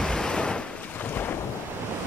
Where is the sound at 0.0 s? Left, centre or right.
Centre.